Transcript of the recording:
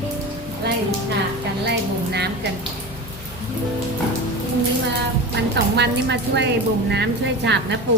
ไล่ฉาบกันไล่บ่มน้ำกัน พรุ่งนี้มาวันสองวันนี้มาช่วยบ่มน้ำช่วยฉาบนะปู่